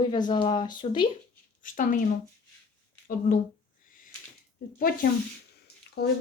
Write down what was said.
Вив'язала сюди, в штанину одну. Потім, коли